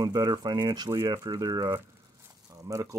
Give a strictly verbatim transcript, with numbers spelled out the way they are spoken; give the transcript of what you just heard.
Better financially after their uh, uh, medical.